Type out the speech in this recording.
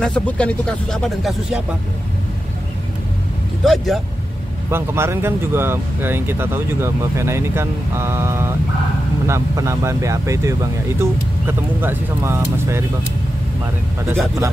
Sebutkan itu kasus apa dan kasus siapa. Itu aja. Bang, kemarin kan juga yang kita tahu juga Mbak Venna ini kan penambahan BAP itu ya Bang ya. Itu ketemu nggak sih sama Mas Ferry Bang kemarin pada saat?